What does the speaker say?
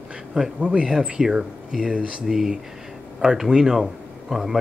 All right, what we have here is the Arduino